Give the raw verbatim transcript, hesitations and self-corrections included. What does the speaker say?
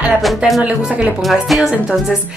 A la perrita no le gusta que le ponga vestidos, entonces.